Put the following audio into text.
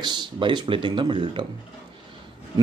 By splitting the middle term.